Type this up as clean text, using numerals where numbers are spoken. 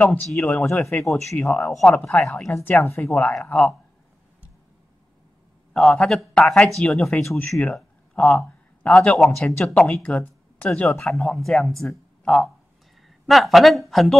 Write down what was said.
动棘轮，我就会飞过去哈。我画的不太好，应该是这样子飞过来了哈。啊，它就打开棘轮就飞出去了啊，然后就往前就动一格，这就有弹簧这样子啊。那反正很多。